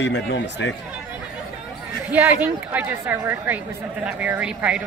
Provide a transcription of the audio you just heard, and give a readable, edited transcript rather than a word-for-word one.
You made no mistake. Yeah, I think our work rate was something that we were really proud of.